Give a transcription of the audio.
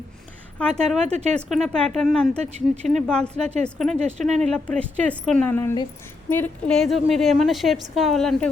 ఆ తర్వాత చేసుకున్న ప్యాటర్న్ అంతా చిన్న చిన్న బాల్స్లా చేసుకుని జస్ట్ నేను ఇలా ప్రెస్ చేసుకున్నానండి. మీరు లేదు, మీరు ఏమైనా షేప్స్ కావాలంటే.